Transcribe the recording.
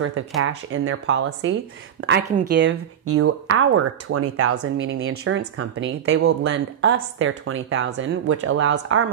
Worth of cash in their policy. I can give you our 20,000, meaning the insurance company. They will lend us their 20,000, which allows our